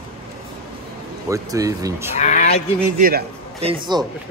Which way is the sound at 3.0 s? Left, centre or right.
Right.